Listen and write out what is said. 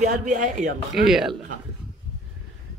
प्यार भी आए। यल्ला। يلا.